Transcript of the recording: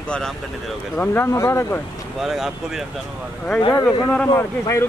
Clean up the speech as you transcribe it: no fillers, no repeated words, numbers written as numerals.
को आराम करने दे रहा हूँ। रमजान मुबारक भाई। मुबारक आपको भी रमजान मुबारक। इधर लोखंडवाला मार्केट।